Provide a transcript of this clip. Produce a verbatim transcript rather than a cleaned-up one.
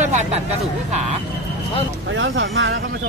ผ่าตัดกระดูกที่ขา เขาย้อนสอนมาแล้วเขามาชน.